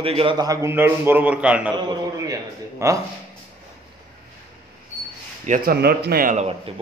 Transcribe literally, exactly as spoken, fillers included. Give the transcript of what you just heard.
गेला तर हा गुंडाळून बरोबर काढणार. बरोबर ओढून घेणार ते. हा, याचा नट नाही आला वाटते.